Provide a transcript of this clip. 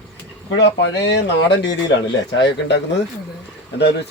ഇപ്പോഴും ആ പഴയ നാടൻ രീതിയിലാണ് അല്ലേ ചായയൊക്കെ ഉണ്ടാക്കുന്നത്? എന്തായാലും.